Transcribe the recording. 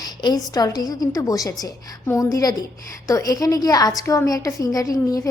এই স্টলটিও কিন্তু বসেছে মন্দিরাদির। তো এখানে গিয়ে আজকেও আমি একটা ফিঙ্গার রিং নিয়ে।